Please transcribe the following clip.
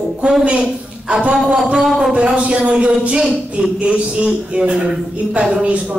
Come a poco a poco però siano gli oggetti che si impadroniscono.